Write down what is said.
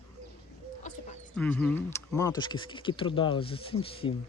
Осипатися. Угу. Матушки, скільки труда за цим всім.